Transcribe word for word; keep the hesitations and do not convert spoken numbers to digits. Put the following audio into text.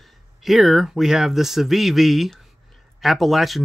Here we have the Civivi Appalachian.